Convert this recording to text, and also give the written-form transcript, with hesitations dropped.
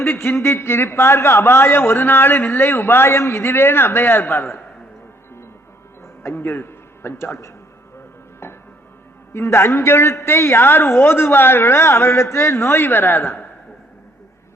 சிந்தித்திருப்பார்கள் அபாயம் ஒரு நாளும் இல்லை, உபாயம் இதுவேன்னு ஔவையார் பாடுறார். அஞ்செழுத்து பஞ்சாட்சரம். இந்த அஞ்செழுத்தை யார் ஓதுவார்களோ அவர்களிடத்திலே நோய் வராதான்.